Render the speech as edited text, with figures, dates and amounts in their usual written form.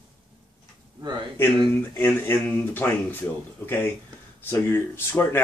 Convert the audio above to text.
Right. In the playing field, okay? So you're squirting